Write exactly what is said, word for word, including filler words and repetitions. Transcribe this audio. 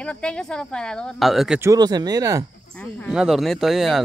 Yo lo tengo solo para adorno. Ah, es que chulo se mira. Ajá. Un adornito ahí.